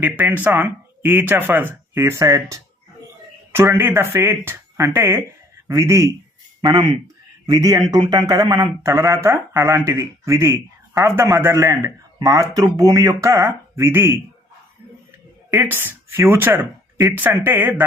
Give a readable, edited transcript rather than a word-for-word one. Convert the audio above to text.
Depends on each of us, he said. చూడండి, the fate అంటే విధి. మనం విధి అంటుంటాం కదా, మనం తలరాత, అలాంటిది విధి. Of the motherland, మాతృభూమి యొక్క విధి. It's future, it's అంటే.